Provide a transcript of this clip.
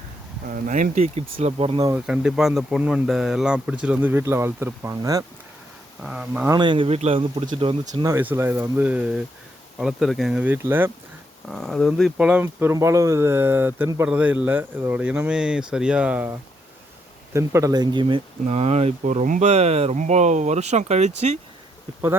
90 கிட்ஸில் பிறந்தவங்க கண்டிப்பாக அந்த பொன் வண்டை எல்லாம் பிடிச்சிட்டு வந்து வீட்டில் வளர்த்துருப்பாங்க. நானும் எங்கள் வீட்டில் வந்து பிடிச்சிட்டு வந்து சின்ன வயசில் இதை வந்து வளர்த்துருக்கேன் எங்கள் வீட்டில். அது வந்து இப்போல்லாம் பெரும்பாலும் இது தென்படுறதே இல்லை. இதோட இனமே சரியாக தென்படலை எங்கேயுமே. நான் இப்போ ரொம்ப ரொம்ப வருஷம் கழித்து இப்போ தான்.